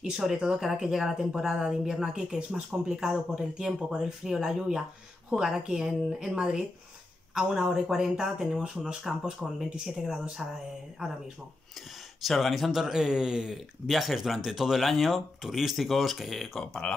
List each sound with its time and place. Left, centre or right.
0.2 s speech: centre
12.2 s speech: centre
12.8 s speech: centre